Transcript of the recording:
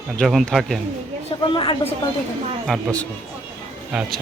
আর যখন থাকেন? সেখন 8 বছর পর থাকি। 8 বছর। আচ্ছা।